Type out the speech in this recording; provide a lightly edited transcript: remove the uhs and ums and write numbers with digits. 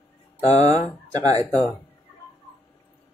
Ito, tsaka ito.